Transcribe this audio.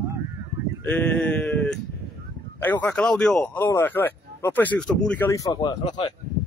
E eco qua Claudio, alora, cosa pensi di sto Burj Khalifa qua? Cosa fai?